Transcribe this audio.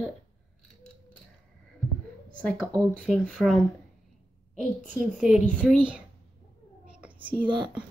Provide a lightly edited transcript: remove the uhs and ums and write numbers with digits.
It's like an old thing from 1833. You could see that.